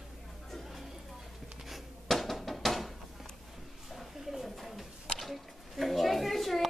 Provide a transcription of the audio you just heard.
Trick or treat.